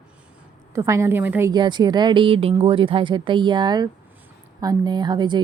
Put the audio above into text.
તો ફાઇનલી અમે થઈ ગયા છીએ રેડી. ડીંગો હજી થાય છે તૈયાર અને હવે જઈ.